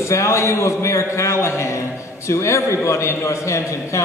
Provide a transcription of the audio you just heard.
Value of Mayor Callahan to everybody in Northampton County.